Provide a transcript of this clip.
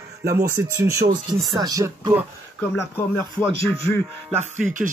L'amour, c'est une chose qui ne s'achète pas. Comme la première fois que j'ai vu la fille que